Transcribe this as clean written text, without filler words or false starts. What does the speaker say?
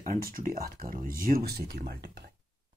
انڈرسٹوڈ؟ اَتھ کَرو أسۍ 0 سۭتی ملٹِپلاے۔